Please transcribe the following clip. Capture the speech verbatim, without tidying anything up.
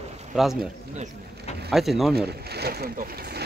Razmer. Ayting nomerni. To'qson to'qqiz.